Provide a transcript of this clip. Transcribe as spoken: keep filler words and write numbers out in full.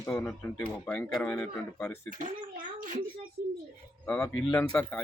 ఉన్నటువంటి ఒక భయంకరమైనటువంటి పరిస్థితి. దాదాపు ఇల్లంతా.